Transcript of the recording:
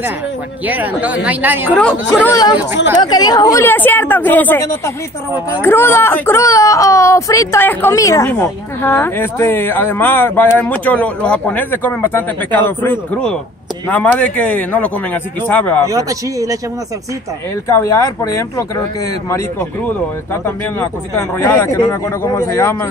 Cualquiera, entonces no hay nadie. Crudo, lo que dijo Julio es cierto, fíjese. Crudo o frito es comida. Ajá. Además, vaya, hay muchos, los japoneses comen bastante pescado crudo. Nada más de que no lo comen así, quizá, ¿verdad? Yo hasta y le echan una salsita. El caviar, por ejemplo, creo que es mariscos crudos. Está también la cosita enrollada, que no me acuerdo cómo se llaman.